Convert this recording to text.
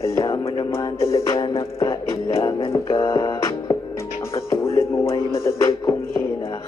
Alam mo naman talaga na kailangan ka. Ang katulad mo ay matagal kong hina.